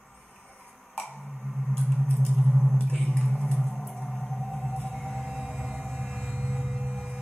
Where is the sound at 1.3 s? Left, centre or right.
Centre.